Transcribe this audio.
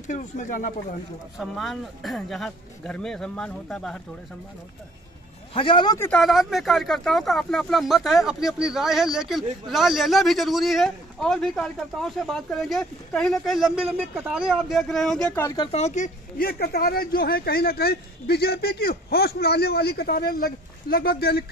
फिर उसमें जाना पड़ रहा है हमको। सम्मान जहाँ घर में सम्मान होता है, बाहर थोड़े सम्मान होता है। हजारों की तादाद में कार्यकर्ताओं का अपना अपना मत है, अपनी अपनी राय है, लेकिन राय लेना भी जरूरी है। और भी कार्यकर्ताओं से बात करेंगे। कहीं ना कहीं लंबी लंबी कतारें आप देख रहे होंगे कार्यकर्ताओं की। ये कतारें जो है कहीं ना कहीं बीजेपी की होश उड़ाने वाली कतारें लगभग।